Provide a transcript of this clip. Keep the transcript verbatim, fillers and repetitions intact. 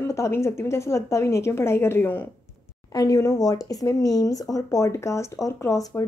मैं बता भी नहीं सकती, मुझे ऐसा लगता भी नहीं है कि मैं पढ़ाई कर रही हूँ। And you know what, इसमें मीम्स और पॉडकास्ट और क्रॉसवर्ड।